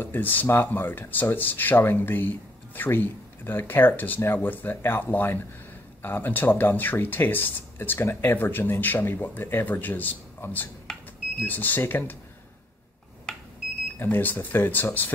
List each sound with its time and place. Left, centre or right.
0.0 s speech: left
13.9 s speech: left